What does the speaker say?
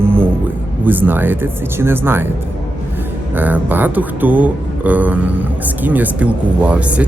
Мови. Ви знаєте це чи не знаєте? Багато хто, з ким я спілкувався.